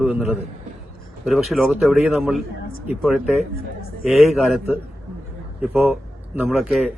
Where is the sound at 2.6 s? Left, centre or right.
Left.